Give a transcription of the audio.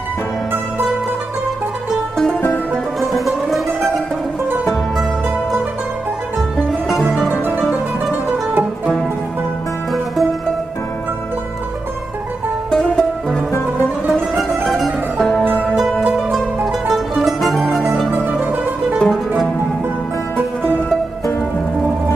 (no speech)